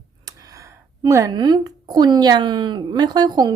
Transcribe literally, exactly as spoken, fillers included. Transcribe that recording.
เหมือนคุณยังไม่ค่อยคง